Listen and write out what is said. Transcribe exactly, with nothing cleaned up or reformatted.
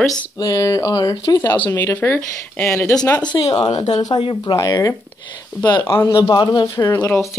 There are three thousand made of her, and it does not say on Identify Your Breyer, but on the bottom of her little